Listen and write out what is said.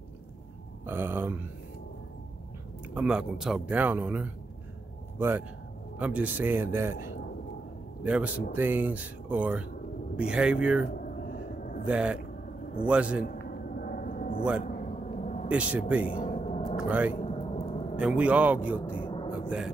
I'm not going to talk down on her, but I'm just saying that there were some things or behavior that wasn't what it should be, right? And we all guilty of that.